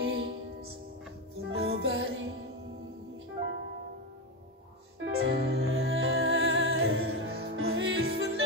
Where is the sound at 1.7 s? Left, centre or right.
Right.